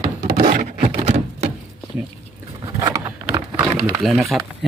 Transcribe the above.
หลุดแล้วนะครับ